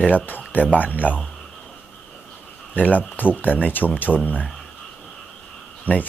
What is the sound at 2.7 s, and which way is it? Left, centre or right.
Speech, left.